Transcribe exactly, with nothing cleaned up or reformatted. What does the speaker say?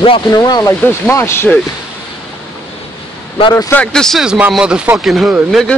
Walking around like this my shit. Matter of fact, this is my motherfucking hood, nigga.